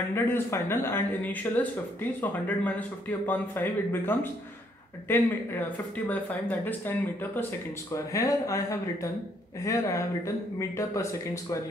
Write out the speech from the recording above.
100 is final and initial is 50. So 100 minus 50 upon 5, it becomes 50 by 5, that is 10 meter per second square. Here I have written meter per second square.